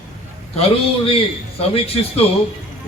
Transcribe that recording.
కరువుని సమీక్షిస్తూ.